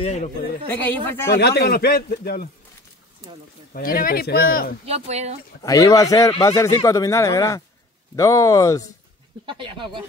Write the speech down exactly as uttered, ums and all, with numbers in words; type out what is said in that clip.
Colgate con los pies, diablo. Quiero ver si puedo. Yo puedo. Ahí va a ser, va a ser cinco abdominales, ¿verdad? Dos.